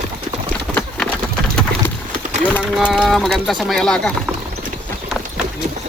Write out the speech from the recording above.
Yun ang maganda sa may alaga.